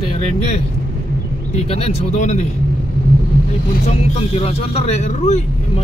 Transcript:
Teh reng nge tih kan en chho dawn a ni. Hei Phunchawng tan tirah chuan la reh ruih mai.